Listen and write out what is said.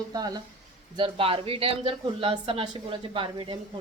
आला. जर बारवी डॅम जर खुल्ला असताना असे बोलायचे बारवी डॅम.